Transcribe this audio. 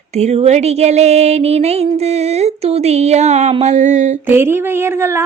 திருவடிகளே நினைந்து துதியாமல். தெரிவையர்கள்.